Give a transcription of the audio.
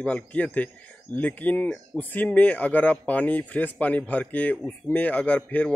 इस्तेमाल किए थे, लेकिन उसी में अगर आप पानी, फ्रेश पानी भर के उसमें अगर फिर।